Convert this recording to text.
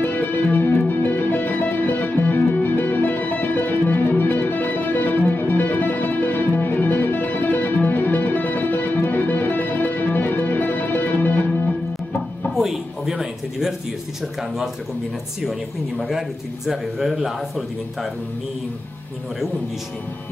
Puoi ovviamente divertirti cercando altre combinazioni e quindi magari utilizzare il Re La e farlo diventare un Mi minore 11.